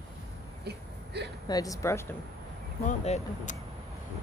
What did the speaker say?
I just brushed him. Come on, dude.